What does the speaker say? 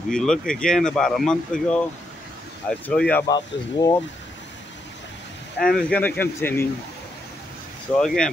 You look again about a month ago, I told you about this wall, and it's going to continue. So again,